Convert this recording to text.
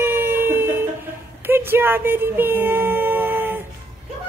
Good job, Eddie Bear.